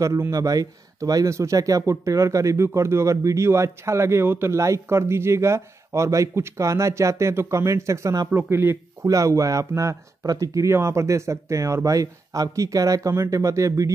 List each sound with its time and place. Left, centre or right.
0.3 s speech: right
8.4 s speech: right
9.0 s speech: right